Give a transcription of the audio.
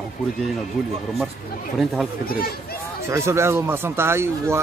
Waxaan ku rajeeynaa guul iyo horumar. Fariinta halka ka dirayso. Saciid Soble, aad u mahadsan tahay. Waa.